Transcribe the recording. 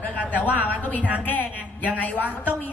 แล้วกันแต่ว่ามันก็มีทางแก้ไง ยังไงวะ มันต้องมี